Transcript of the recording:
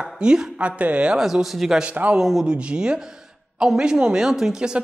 Ir até elas ou se desgastar ao longo do dia, ao mesmo momento em que essa